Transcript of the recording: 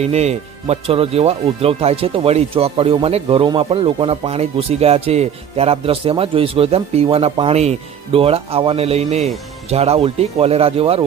લઈને મચ્છરો જેવા ઉપદ્રવ થાય છે, તો વળી ચોકડીઓમાં અને ઘરોમાં પણ લોકોના પાણી ઘૂસી ગયા છે. ત્યારે આપ દ્રશ્યમાં જોઈ શકો તેમ પીવાના પાણી ડહોળા આવવાને લઈને ઝાડા, ઉલટી, કોલેરા જેવા.